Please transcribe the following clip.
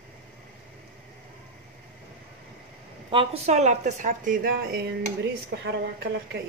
Waa kusoo laabtay asxaabteyda. Bariiska waxaa rabaa kalarka.